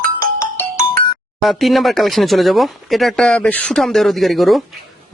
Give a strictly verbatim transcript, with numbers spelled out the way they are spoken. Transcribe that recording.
আহ, তিন নাম্বার কালেকশনে চলে যাব। এটা একটা বেশ সুঠাম দেহের অধিকারী গরু।